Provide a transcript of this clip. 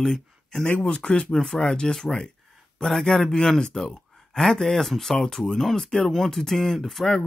And they was crispy and fried just right. But I gotta be honest though, I had to add some salt to it. And on a scale of 1 to 10, the fried